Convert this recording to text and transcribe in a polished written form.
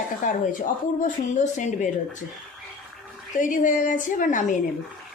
একাকার হয়েছে, অপূর্ব সুন্দর সেন্ট বের হচ্ছে। তৈরি হয়ে গেছে, এবার নামিয়ে নেব।